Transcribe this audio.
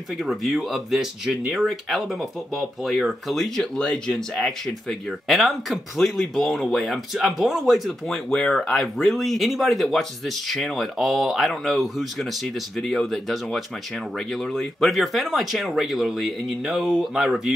Figure review of this generic Alabama football player Collegiate Legends action figure, and I'm completely blown away. I'm blown away to the point where I really, anybody that watches this channel at all, I don't know who's going to see this video that doesn't watch my channel regularly, but if you're a fan of my channel regularly and you know my reviews